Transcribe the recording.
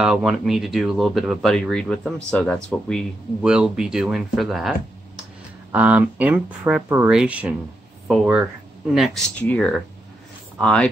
Wanted me to do a little bit of a buddy read with them, so that's what we will be doing for that. In preparation for next year, I